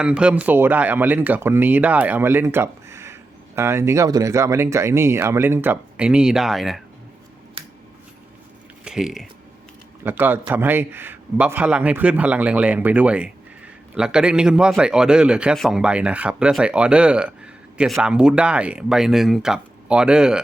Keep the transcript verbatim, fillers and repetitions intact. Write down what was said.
เพิ่ม soul ได้เอามาเล่นกับคนนี้ได้ เอามาเล่นกับ อ่าจริงๆก็เอาตัวไหนก็เอามาเล่นกับไอ้นี่ เอามาเล่นกับไอ้นี่ได้นะ โอเค แล้วก็ทำให้ buff พลังให้เพื่อนพลังแรงๆไปด้วย แล้วก็ deck นี้คุณพ่อใส่ออเดอร์เหลือแค่สองใบนะครับก็จะใส่ออเดอร์เกรดสาม boost ได้ใบหนึ่งกับออเดอร์